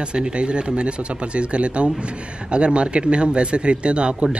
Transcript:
Sanitiser है, तो मैंने सोचा परचेज़ कर लेता हूँ। अगर मार्केट में हम वैसे ख़रीदते हैं तो आपको।